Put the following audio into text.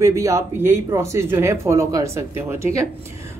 पे भी आप यही प्रोसेस जो है फॉलो कर सकते हो, ठीक है।